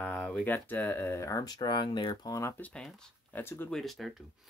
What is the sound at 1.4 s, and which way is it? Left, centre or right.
Speech, left.